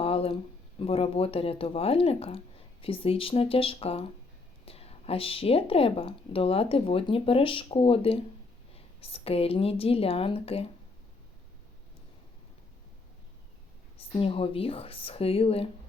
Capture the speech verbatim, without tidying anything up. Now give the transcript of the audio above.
Бо робота рятувальника фізично тяжка. А ще треба долати водні перешкоди, скельні ділянки, снігові схили.